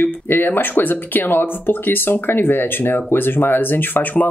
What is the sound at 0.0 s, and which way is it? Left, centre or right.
Speech, left.